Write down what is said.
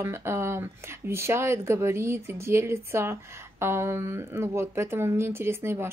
Вещает, говорит, делится. Ну вот, поэтому мне интересно и ваше.